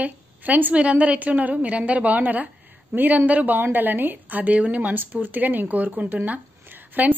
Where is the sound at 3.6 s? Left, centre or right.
Right.